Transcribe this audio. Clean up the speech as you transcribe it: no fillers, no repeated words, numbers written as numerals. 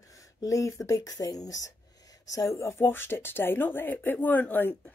Leave the big things. So I've washed it today. Not that it weren't like